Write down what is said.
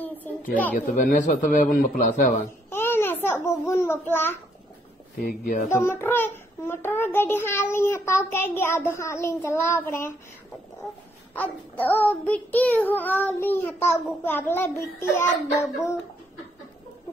ᱴᱷᱤᱠ ᱜᱮᱭᱟ, ᱛᱚᱵᱮ ᱱᱮᱥᱚᱜ ᱛᱚᱵᱮ ᱵᱚᱱ ᱵᱟᱯᱞᱟᱜᱼᱟ ᱥᱮ ᱵᱟᱝ? ᱦᱮᱸ, ᱱᱮᱥᱚᱜ ᱵᱟᱵᱚᱱ ᱵᱟᱯᱞᱟᱜᱼᱟ᱾ ᱴᱷᱤᱠ ᱜᱮᱭᱟ᱾ ᱟᱫᱚ ᱢᱚᱴᱚᱨ ᱜᱟᱹᱰᱤ ᱦᱟᱸᱜ ᱞᱤᱧ ᱦᱟᱛᱟᱣ ᱠᱮᱫ ᱜᱮ, ᱟᱫᱚ ᱦᱟᱸᱜ ᱞᱤᱧ ᱪᱟᱞᱟᱣ ᱵᱟᱲᱟᱭᱟ᱾ ᱟᱫᱚ ᱵᱤᱴᱤ ᱦᱚᱸ ᱞᱤᱧ ᱦᱟᱛᱟᱣ ᱟᱹᱜᱩ ᱠᱚᱣᱟ, ᱵᱚᱞᱮ ᱵᱤᱴᱤ ᱟᱨ ᱵᱟᱹᱵᱩ᱾